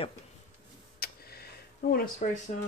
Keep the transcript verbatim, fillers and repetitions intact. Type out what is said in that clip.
Yep. I want to spray some.